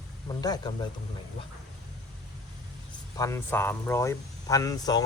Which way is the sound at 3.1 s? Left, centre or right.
Centre.